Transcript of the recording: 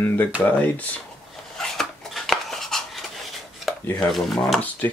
In the guides, you have a mount stick.